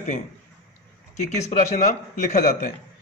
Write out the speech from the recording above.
हैं कि किस प्रकार से नाम लिखा जाता है।